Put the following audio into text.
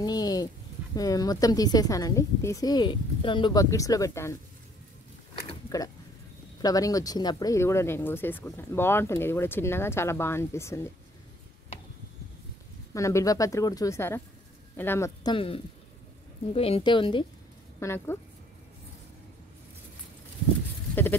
అన్నీ మొత్తం తీసేసానండి. తీసి 2 బకెట్స్లో పెట్టాను. ఇక్కడ ఫ్లవరింగ్ వచ్చింది అప్పుడే, ఇది కూడా నేను కోసేసుకుంటాను. బాగుంటుంది ఇది కూడా, చిన్నగా చాలా బాగా అనిపిస్తుంది. మన బిల్వపత్రి కూడా చూసారా ఎలా మొత్తం ఇంకా ఎంతే ఉంది మనకు. పెద్ద పెద్ద.